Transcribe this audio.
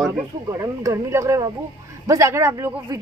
बाबू उसको गर्मी लग रहा है बाबू। बस अगर आप लोगों को।